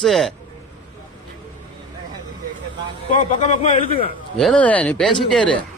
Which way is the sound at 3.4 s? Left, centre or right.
Left.